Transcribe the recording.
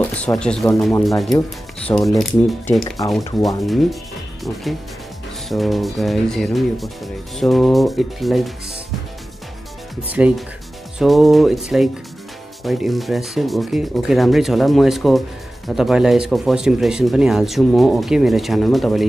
Swatches गर्न मन लाग्यो। So let me take out one. Okay, so guys, हेरौँ यो कस्तो रहेछ। So it's like quite impressive. Okay, राम्रै छ होला। म यसको तपाईँलाई यसको फर्स्ट इम्प्रेसन पनि हाल्छु म, ओके, मेरो च्यानलमा तपाईँले।